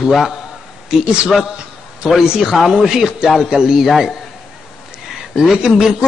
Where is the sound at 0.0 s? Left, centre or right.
Centre.